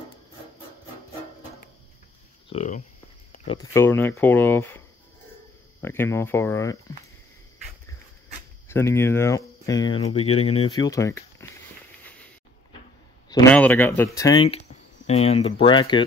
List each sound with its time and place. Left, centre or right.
2.5 s speech: centre
8.6 s speech: centre
12.0 s a sound: centre
13.3 s speech: centre